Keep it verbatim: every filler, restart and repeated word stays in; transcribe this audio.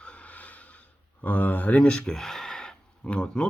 Е, ремішки. От, ну,